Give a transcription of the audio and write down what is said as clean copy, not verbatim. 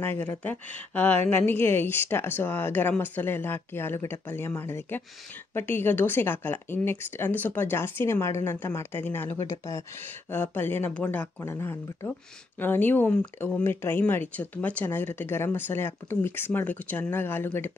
ಚೆನ್ನಾಗಿರುತ್ತೆ. ನನಗೆ ಇಷ್ಟ. ಸೊ ಗರಂ ಮಸಾಲೆ ಎಲ್ಲ ಹಾಕಿ ಆಲೂಗಡ್ಡೆ ಪಲ್ಯ ಮಾಡೋದಕ್ಕೆ. ಬಟ್ ಈಗ ದೋಸೆಗೆ ಹಾಕಲ್ಲ, ಇನ್ನು ನೆಕ್ಸ್ಟ್ ಅಂದರೆ ಸ್ವಲ್ಪ ಜಾಸ್ತಿನೇ ಮಾಡೋಣ ಅಂತ ಮಾಡ್ತಾಯಿದ್ದೀನಿ ಆಲೂಗಡ್ಡೆ ಪಲ್ಯನ ಬೋಂಡ ಹಾಕ್ಕೊಳೋಣ ಅಂದ್ಬಿಟ್ಟು. ನೀವು ಒಮ್ಮೆ ಟ್ರೈ ಮಾಡಿ, ತುಂಬ ಚೆನ್ನಾಗಿರುತ್ತೆ. ಗರಂ ಮಸಾಲೆ ಹಾಕ್ಬಿಟ್ಟು ಮಿಕ್ಸ್ ಮಾಡಬೇಕು ಚೆನ್ನಾಗಿ ಆಲೂಗಡ್ಡೆ.